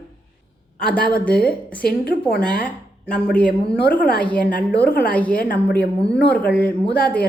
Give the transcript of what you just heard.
அதாவது சென்று போன நம்முடைய முன்னோர்களாகிய நல்லோர்களாகிய நம்முடைய முன்னோர்கள் மூதாதையர்.